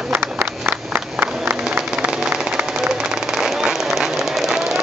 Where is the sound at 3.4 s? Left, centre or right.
Centre.